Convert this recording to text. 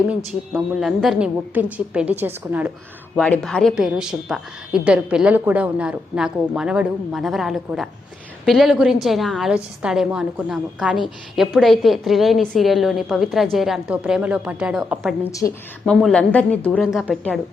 ప్రేమించి మమ్మల్ని అందరినీ ఒప్పించి పెళ్లి చేసుకున్నాడు. వాడి భార్య పేరు శిల్ప. ఇద్దరు పిల్లలు కూడా ఉన్నారు. నాకు మనవడు, మనవరాలు కూడా. పిల్లల గురించైనా ఆలోచిస్తాడేమో అనుకున్నాము. కానీ ఎప్పుడైతే త్రినయని సీరియల్లోని పవిత్ర జయరాంతో ప్రేమలో పడ్డాడో అప్పటి నుంచి మమ్మల్ని అందరినీ దూరంగా పెట్టాడు.